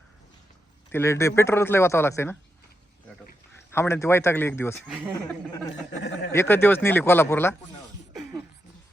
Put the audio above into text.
तिला पेट्रोलच लय वाचावं लागतंय ना. हमड्यान ती वैतागली एक दिवस, एकच दिवस नेली कोल्हापूरला.